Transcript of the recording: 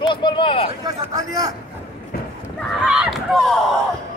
Dos palmadas. ¡Venga, Tania!